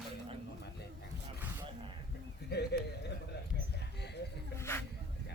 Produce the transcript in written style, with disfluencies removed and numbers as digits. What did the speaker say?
อัตโนมัติเลย